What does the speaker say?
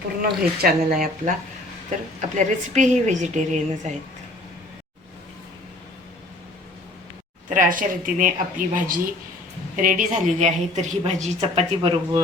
पूर्ण veg channel आहे आपला, तर आपल्या रेसिपीही व्हेजिटेरियनच आहेत. तर अशा रीतीने आपली भाजी रेडी झालेली आहे. तर ही भाजी चपातीबरोबर.